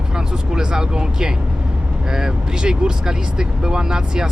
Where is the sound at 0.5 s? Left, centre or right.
Centre.